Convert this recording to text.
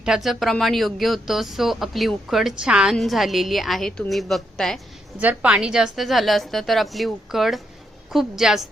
मिठाचं प्रमाण योग्य होतं, सो आपली उकड छान झालेली आहे. तुम्ही बघताय, जर पाणी जास्त झालं असतं तर आपली उकड खूप जास्त.